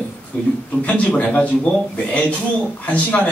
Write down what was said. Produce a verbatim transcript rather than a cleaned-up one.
그 좀 편집을 해가지고 매주 한 시간에.